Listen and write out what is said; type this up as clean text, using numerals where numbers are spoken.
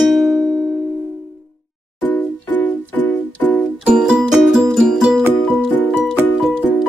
(no speech)